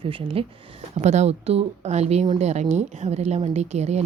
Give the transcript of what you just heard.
കൺഫ്യൂഷനിൽ. അപ്പോൾ അതാ ഒത്തു ആൽവിയും കൊണ്ട് ഇറങ്ങി. അവരെല്ലാം വണ്ടി കയറി.